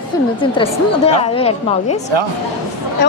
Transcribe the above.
Funnet interessen, og det er jo helt magisk.